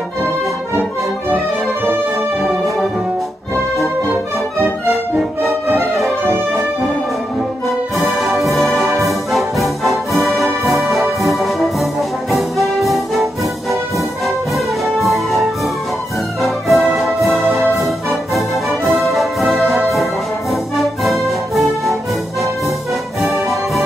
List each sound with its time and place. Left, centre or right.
5.5 s music: right
7.6 s brass instrument: centre
14.9 s music: centre
23.2 s music: centre